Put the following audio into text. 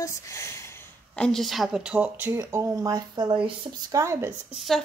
And just have a talk to all my fellow subscribers. So